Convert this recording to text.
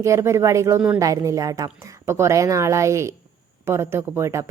Care പരിപാടികളൊന്നും ഉണ്ടായിരുന്നില്ല കേട്ടോ. അപ്പോൾ കുറേ നാളായി പുറത്തൊക്കെ പോയിട്ട്. അപ്പോൾ.